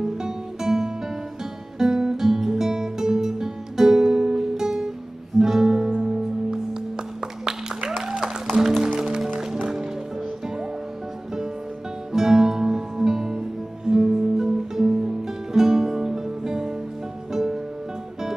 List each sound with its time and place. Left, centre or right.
0.0 s music: centre
12.1 s music: centre